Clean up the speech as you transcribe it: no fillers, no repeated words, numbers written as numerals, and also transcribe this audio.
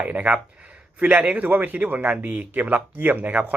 นะครับฟินแลนด์เองก็ถือว่าเป็นทีมที่ผลงานดีเกมรับเยี่ยมนะครับ